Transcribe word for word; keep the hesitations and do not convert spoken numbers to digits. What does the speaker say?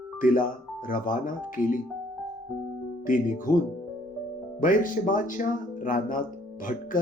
तिला रवाना केली. ती निघून बैरशेबाच्या रानात भटकत.